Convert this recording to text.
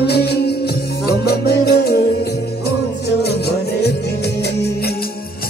सम्भव मेरै हुन्छ भने तिमी।